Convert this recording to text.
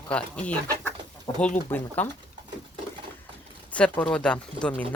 І голубинка. Це порода домінант.